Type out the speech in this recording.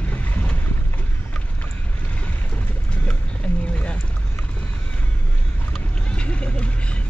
Amelia.